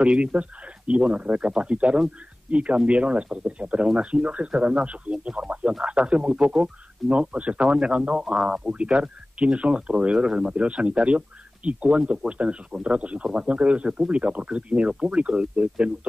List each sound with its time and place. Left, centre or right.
0.0 s speech: right